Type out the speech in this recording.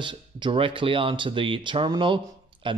Directly onto the terminal, and